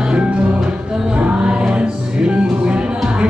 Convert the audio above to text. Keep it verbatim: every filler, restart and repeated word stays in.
The lion sleeps.